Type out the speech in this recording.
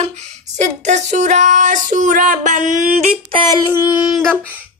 सिद्धसुरासुरवन्दितलिङ्गं।